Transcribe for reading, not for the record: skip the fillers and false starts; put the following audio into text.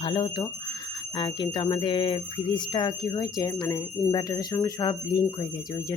ভালো হতো, কিন্তু আমাদের ফ্রিজটা কী হয়েছে, মানে ইনভার্টারের সঙ্গে সব লিঙ্ক হয়ে গেছে, ওই জন্য।